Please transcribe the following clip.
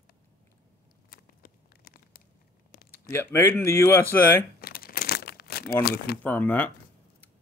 Yep, made in the USA. Wanted to confirm that.